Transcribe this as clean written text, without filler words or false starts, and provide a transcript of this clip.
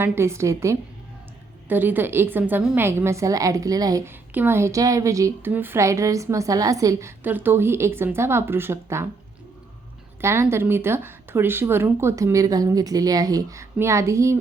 Taste येते. तर इथं 1 चमचा मी मॅगी मसाला ॲड केलेला आहे किंवा ह्याच्याऐवजी तुम्ही फ्राईड राईस मसाला असेल तर तोही 1 चमचा वापरू शकता. त्यानंतर मी इथं थोडीशी वरून कोथिंबीर घालून घेतलेली आहे. मी आधीही.